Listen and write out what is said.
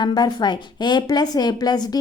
Number 5, A plus A plus D.